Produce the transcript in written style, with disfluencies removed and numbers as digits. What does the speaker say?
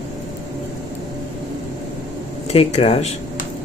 Tekrar.